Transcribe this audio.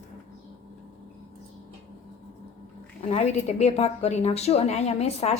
અને આવી રીતે બે ભાગ કરી નાખશું. અને અહીંયા મેં સાસ.